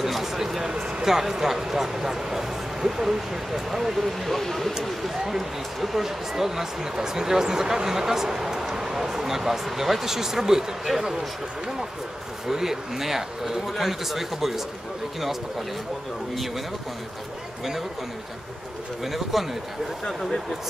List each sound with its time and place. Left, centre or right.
0.0 s a sound: centre
0.7 s a sound: right
1.0 s speech: centre
5.2 s speech: centre
12.4 s speech: centre
19.0 s speech: centre